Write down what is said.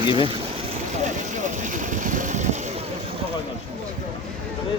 Gibi.